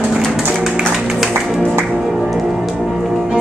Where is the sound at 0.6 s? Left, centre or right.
Centre.